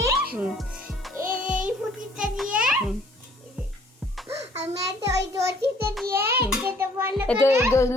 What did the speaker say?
এই ফুটিটা দিয়ে আমি একটা ওই দড়িটা দিয়ে এটা বন্ধ এটা। করে।